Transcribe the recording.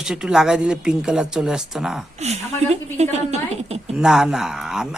একটু লাগাই দিলে পিঙ্ক কালার চলে আসতো না? আমার গাল কি পিঙ্ক কালার নয়? না না।